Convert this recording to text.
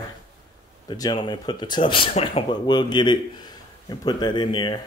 The gentleman put the tub surround, but we'll get it and put that in there.